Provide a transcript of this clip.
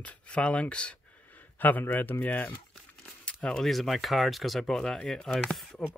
Phalanx. Haven't read them yet. Well, these are my cards because I bought that. I've